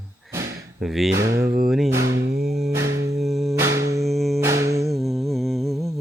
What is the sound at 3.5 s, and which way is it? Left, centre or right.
Mains hum, right.